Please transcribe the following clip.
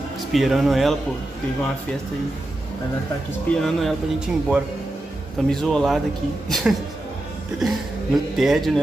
Esperando ela, pô. Teve uma festa aí. Aí nós tá aqui esperando ela pra gente ir embora. Tamo isolado aqui. No tédio, né?